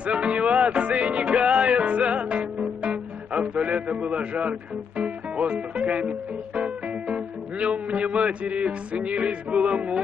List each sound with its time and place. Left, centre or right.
0.0 s music: right